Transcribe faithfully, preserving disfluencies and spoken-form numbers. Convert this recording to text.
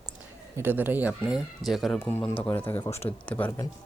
এটা দ্বারাই আপনি যে কারো ঘুম বন্ধ করে তাকে কষ্ট দিতে পারবেন।